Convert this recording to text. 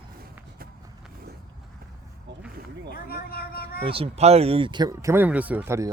아, 허벅지 물린 것 같은데? 여기 지금 발 여기 개 많이 물렸어요, 다리.